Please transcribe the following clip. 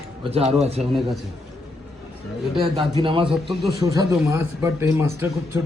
আচ্ছা, আরও আছে, অনেক আছে। এটা দাঁতিনা মাছ, অত্যন্ত সুস্বাদু মাছ, বাট এই মাছটা খুব ছোট।